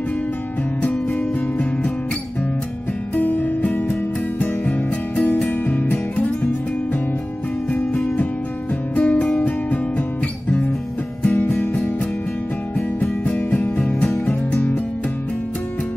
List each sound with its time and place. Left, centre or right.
3.2 s music: left
7.7 s music: centre
11.2 s music: left